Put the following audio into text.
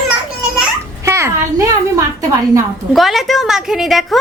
হ্যাঁ। আমি মাখতে পারি না অত। গলাতেও মাখেনি দেখো।